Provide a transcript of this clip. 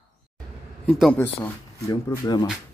Então, pessoal, deu um problema.